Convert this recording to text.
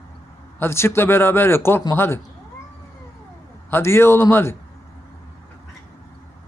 Hadi çık da beraber ye, korkma hadi. Hadi ye oğlum hadi.